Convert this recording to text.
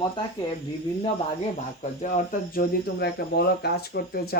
ক্ষমতাকে বিভিন্ন ভাগে ভাগ করতে, অর্থাৎ যদি তোমরা একটা বড় কাজ করতে চাও।